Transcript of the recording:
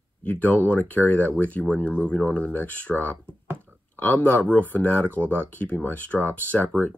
You don't want to carry that with you when you're moving on to the next strop. I'm not real fanatical about keeping my strops separate.